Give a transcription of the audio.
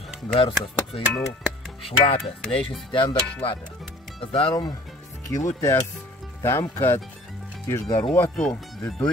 Garsas toksai, nu, šlapias, reiškiasi ten dar šlapia. Mes darom skylutes tam, kad išgaruotų viduj.